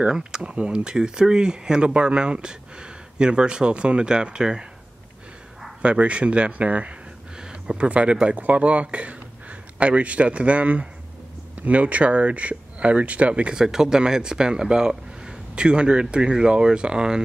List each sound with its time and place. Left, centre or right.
0.0 s speech: centre
5.8 s speech: right